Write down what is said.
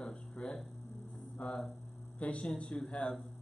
Correct? Patients who have